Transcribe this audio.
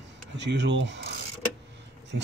As usual.